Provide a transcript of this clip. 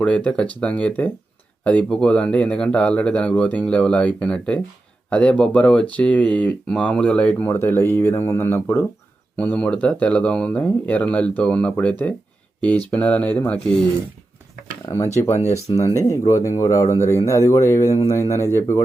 అయితే ఖచ్చితంగా అయితే అది ఇప్పుకోదండి. ఎందుకంటే ఆల్రెడీ దాని గ్రోతింగ్ లెవెల్ ఆగిపోయినట్టే. అదే బొబ్బర వచ్చి మామూలుగా లైట్ ముడత ఇలా ఈ విధంగా ఉందన్నప్పుడు, ముందు ముడత తెల్లదోమ ఉంది ఎర్ర నల్లితో ఉన్నప్పుడైతే ఈ స్పిన్నర్ అనేది మనకి మంచి పని చేస్తుందండి. గ్రోతింగ్ కూడా రావడం జరిగింది. అది కూడా ఏ విధంగా ఉందని అనేది చెప్పి కూడా.